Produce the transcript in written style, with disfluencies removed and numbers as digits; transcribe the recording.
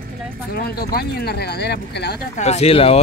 Solo son dos baños y una regadera, porque la otra está Pues sí, la